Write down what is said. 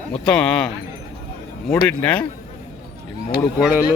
మొత్తం మూడింటినా? ఈ మూడు కోడలు.